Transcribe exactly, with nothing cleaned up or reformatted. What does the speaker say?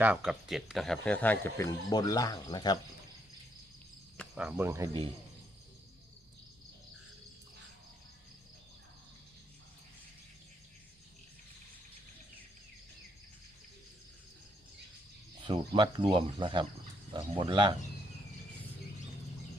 เก้ากับเจ็ดนะครับแนวทางจะเป็นบนล่างนะครับ อ่าเบิ่งให้ดี สูตรมัดรวมนะครับอ่าบนล่าง